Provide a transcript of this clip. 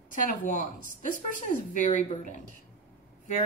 Ten of Wands. This person is very burdened. Very.